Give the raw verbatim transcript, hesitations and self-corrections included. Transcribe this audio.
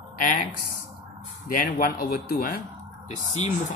X, then one over two. Eh? The C move.